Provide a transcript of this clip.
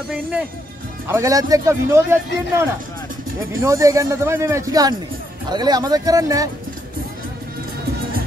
අපි ඉන්නේ. අරගලයත් එක්ක විනෝදයක් තියෙන්න ඕන. මේ විනෝදය ගන්න තමයි මේ මැච් ගහන්නේ. අරගලේ අමතක කරන්නේ නෑ.